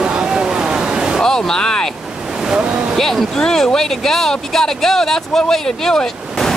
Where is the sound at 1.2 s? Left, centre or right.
Centre.